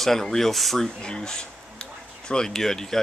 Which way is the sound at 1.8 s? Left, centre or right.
Centre.